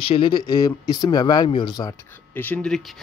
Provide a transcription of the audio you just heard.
Şeyleri isim vermiyoruz artık. Şimdilik.